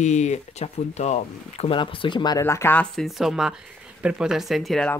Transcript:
C'è appunto, come la posso chiamare, la cassa, insomma, per poter sentire la